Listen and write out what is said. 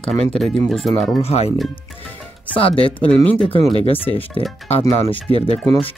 Medicamentele din buzunarul hainei. Saadet îl minte că nu le găsește. Adnan își pierde cunoștința.